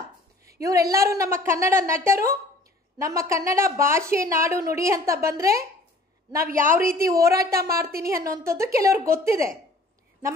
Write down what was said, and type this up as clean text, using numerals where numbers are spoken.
ಇವರೆಲ್ಲರೂ ನಮ್ಮ ಕನ್ನಡ ನಟರು. ನಮ್ಮ ಕನ್ನಡ ಭಾಷೆ, ನಾಡು, ನುಡಿ ಅಂತ ಬಂದರೆ ನಾವು ಯಾವ ರೀತಿ ಹೋರಾಟ ಮಾಡ್ತೀನಿ ಅನ್ನುವಂಥದ್ದು ಕೆಲವ್ರಿಗೆ ಗೊತ್ತಿದೆ. ನಮ್ಮ.